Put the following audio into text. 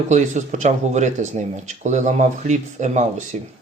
Коли Ісус почав говорити з ними, чи коли ламав хліб в Емаусі.